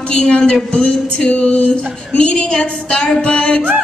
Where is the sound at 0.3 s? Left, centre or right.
Left.